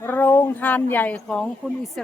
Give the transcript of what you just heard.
โรงทานใหญ่ของคุณอิส